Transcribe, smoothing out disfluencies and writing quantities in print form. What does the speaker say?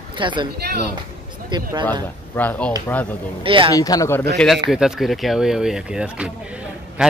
Cousin. No. Step brother. Brother. Brother. Oh, brother though. Yeah. Okay, you kind of got it. Okay, that's good. That's good. Okay, wait. Okay, that's good.